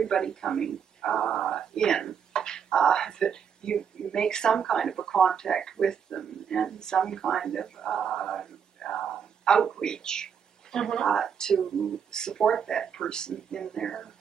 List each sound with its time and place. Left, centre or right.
0.0 s speech: left